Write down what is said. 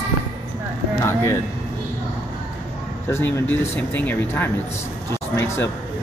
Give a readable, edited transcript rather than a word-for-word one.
Not good. Doesn't even do the same thing every time. It just makes up.